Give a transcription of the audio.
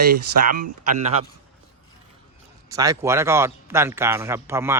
สามอันนะครับ ซ้ายขวาแล้วก็ด้านกลางนะครับพม่า